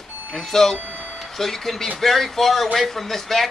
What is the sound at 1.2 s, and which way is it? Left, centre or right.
Speech, centre.